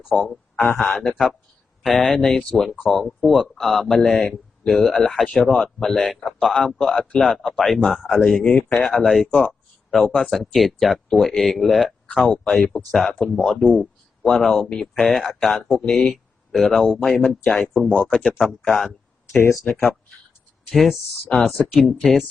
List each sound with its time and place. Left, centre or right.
0.1 s a man's voice: centre
0.5 s speech: left
0.8 s a man's voice: centre
19.3 s speech: left
20.7 s a man's voice: centre